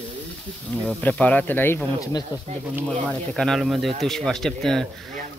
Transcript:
Preparatele aici. Vă mulțumesc că suntem în număr mare pe canalul meu de YouTube și vă aștept.